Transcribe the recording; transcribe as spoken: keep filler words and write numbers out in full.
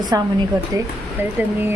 सामानी करते. तर इथं मी.